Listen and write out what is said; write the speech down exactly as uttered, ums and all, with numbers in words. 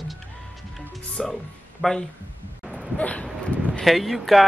So, bye. Hey you guys.